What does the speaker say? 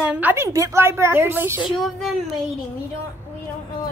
I've been bit by a There's two of them mating. We don't know.